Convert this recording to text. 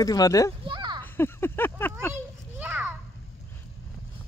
तिमीहरूले?